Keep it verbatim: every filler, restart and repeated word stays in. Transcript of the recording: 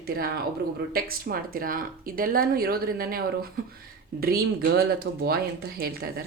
ಒಬ್ರಿಗೊಬ್ರು ಟೆಕ್ಸ್ಟ್ ಮಾಡ್ತೀರಾ, ಇದೆಲ್ಲನೂ ಇರೋದ್ರಿಂದನೇ ಅವರು ಡ್ರೀಮ್ ಗರ್ಲ್ ಅಥವಾ ಬಾಯ್ ಅಂತ ಹೇಳ್ತಾ ಇದ್ದಾರೆ.